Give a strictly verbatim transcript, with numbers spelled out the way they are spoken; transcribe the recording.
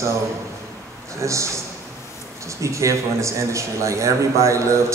So just, just be careful in this industry. Like, everybody love.